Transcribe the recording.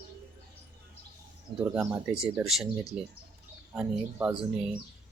दुर्गा मातेचे दर्शन घेतले आणि बाजूने.